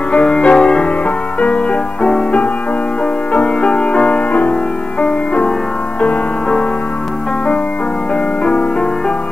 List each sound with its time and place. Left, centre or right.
0.1 s music: left